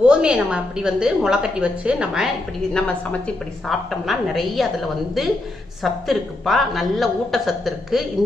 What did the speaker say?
கோதுமையை நம்ம அப்படி வந்து முளைக்கட்டி வச்சு நம்ம இப்படி நம்ம சமைச்சு இப்படி சாப்பிட்டோம்னா நிறைய அதில் வந்து சத்து இருக்குப்பா, நல்ல ஊட்டச்சத்து இருக்கு.